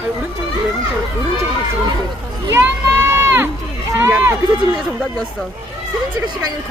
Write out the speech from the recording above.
아니, 오른쪽, 왼쪽, 오른쪽이 두 번째. 야, 밖에서 찍는 게 정답이었어. 사진 찍을 시간이.